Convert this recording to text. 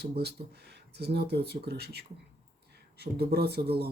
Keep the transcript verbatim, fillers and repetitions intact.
Особисто, це зняти оцю кришечку, щоб добратися до лампи.